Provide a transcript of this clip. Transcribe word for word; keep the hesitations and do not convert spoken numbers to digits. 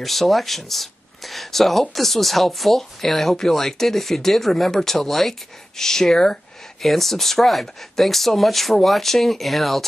Your selections. So I hope this was helpful, and I hope you liked it. If you did, remember to like, share, and subscribe. Thanks so much for watching, and I'll